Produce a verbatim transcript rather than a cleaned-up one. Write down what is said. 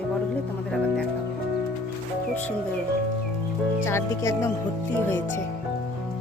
বড় হলে তোমাদের আবার দেখাবো। খুব সুন্দর, চারদিকে একদম ভর্তি হয়েছে।